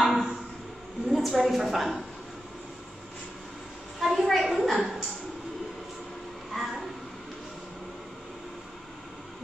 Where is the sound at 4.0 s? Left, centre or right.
Centre.